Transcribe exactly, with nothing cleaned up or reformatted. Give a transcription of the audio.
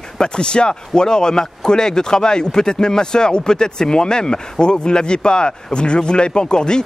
Patricia, ou alors ma collègue de travail, ou peut-être même ma sœur, ou peut-être c'est moi-même, vous ne l'aviez pas, vous ne l'avez pas encore dit.